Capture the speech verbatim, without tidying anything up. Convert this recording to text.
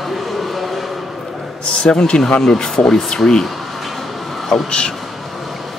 seventeen forty-three. Ouch.